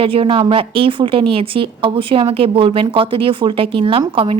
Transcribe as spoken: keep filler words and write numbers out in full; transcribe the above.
জন্য আমরা এই ফুলটা নিয়েছি। অবশ্যই আমাকে বলবেন কত দিয়ে ফুলটা কিনলাম, কমেন্ট।